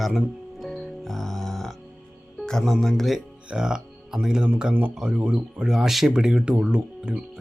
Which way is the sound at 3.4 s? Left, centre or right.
Centre.